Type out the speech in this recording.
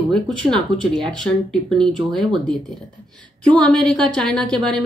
हुए कुछ ना कुछ रिएक्शन, टिप्पणी जो है वो देते रहता है। क्यों अमेरिका चाइना के बारे में?